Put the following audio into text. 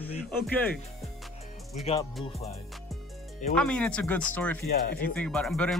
Okay. We got Blue Flag. I mean, it's a good story if you think about it. But in